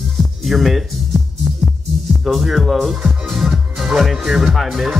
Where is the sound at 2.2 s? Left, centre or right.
Centre.